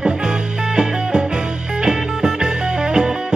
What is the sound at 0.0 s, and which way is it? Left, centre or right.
Music, centre.